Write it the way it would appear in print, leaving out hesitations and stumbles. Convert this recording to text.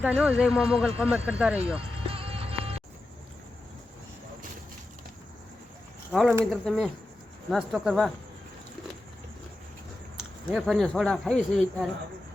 જય મા મોગલ કોમેન્ટ કરતા રહીજો. હાલો મિત્રો, તમે નાસ્તો કરવા વેફરને સોડા ખાવી છે અત્યારે.